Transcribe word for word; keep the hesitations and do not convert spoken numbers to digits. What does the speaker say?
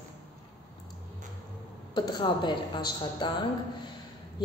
Պտղաբեր աշխատանք։